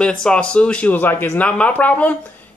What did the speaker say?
Smith saw Sue, she was like, it's not my problem.